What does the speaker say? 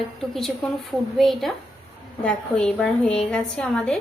একটু কিছুক্ষণ ফুটবে এটা। দেখো এবার হয়ে গেছে আমাদের।